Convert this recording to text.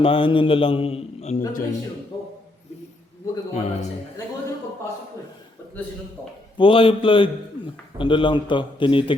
Samahan nyo na lang ano dyan. Ba't may sinuntok? Di ba gagawa ng eksena? Nagawa ko pagpasok ko eh. Ba't na sinuntok? Po kayo, Floyd. Ano lang to, tinitig.